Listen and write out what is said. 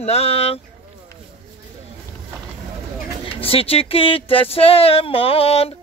Si tu quittes ce monde.